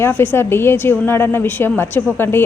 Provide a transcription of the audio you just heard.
Officer DIG ఉన్నాడన్న విషయం మర్చిపోకండి.